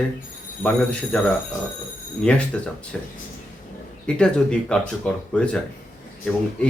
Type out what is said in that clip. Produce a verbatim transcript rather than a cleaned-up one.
বাংলাদেশে যারা নিয়ে আসতে চাচ্ছে, এটা যদি কার্যকর হয়ে যায় এবং এই।